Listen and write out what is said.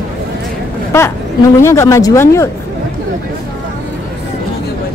Pak, nunggunya agak majuan yuk.